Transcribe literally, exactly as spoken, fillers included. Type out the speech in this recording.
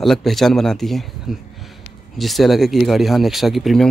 अलग पहचान बनाती है, जिससे अलग है कि ये गाड़ी हाँ नेक्सा की प्रीमियम।